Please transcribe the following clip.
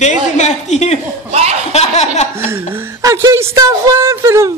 Daisy Matthew. I can't stop laughing.